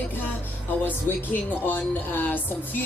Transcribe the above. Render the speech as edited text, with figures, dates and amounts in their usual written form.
I was working on some few.